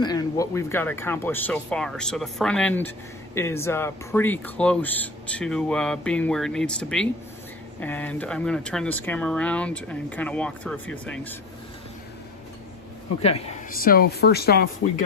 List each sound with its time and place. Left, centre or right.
0.0 s speech: centre
13.2 s speech: centre